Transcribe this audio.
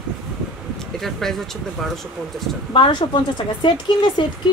এটার প্রাইস হচ্ছে আপনার 1250 টাকা। 1250 টাকা। সেট কিনলে সেট।